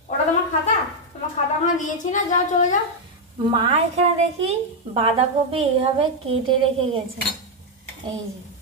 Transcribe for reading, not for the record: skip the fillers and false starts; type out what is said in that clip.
ওটা তোমার খাতা, তোমার খাতা ওখানে দিয়েছি না, যাও চলে যাও। মা এখানে দেখি বাঁধাকপি এইভাবে কেটে রেখে গেছে, এই যে।